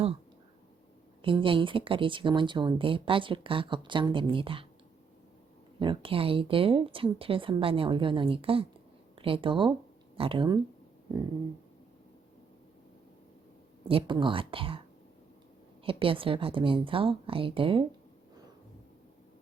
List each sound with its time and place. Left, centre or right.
1.2 s speech: right
5.8 s speech: centre
13.8 s speech: right
15.8 s speech: right